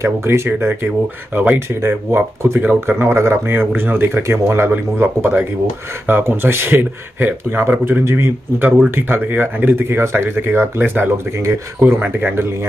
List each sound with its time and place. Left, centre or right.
0.0 s speech: right
1.8 s speech: right
8.0 s speech: right
8.5 s speech: right
11.3 s speech: right
12.0 s speech: right